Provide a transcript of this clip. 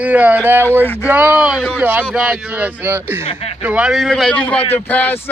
Yo, that was dumb. Yo, I got you, son. Yo, why do you look like you about to pass